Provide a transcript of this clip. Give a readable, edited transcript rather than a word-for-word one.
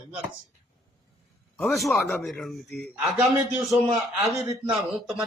વાત છે. હવે શું આગામી રણનીતિ? આગામી દિવસોમાં આવી રીતના હું તમારી.